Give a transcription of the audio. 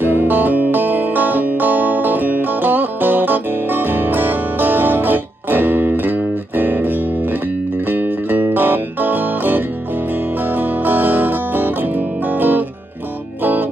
(no speech)